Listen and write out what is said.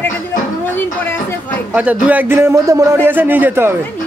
রেখে দিলে 15 দিন পরে আসে হয় না। আচ্ছা, 2-1 দিনের মধ্যে মোটামুটি এসে নিয়ে যেতে হবে।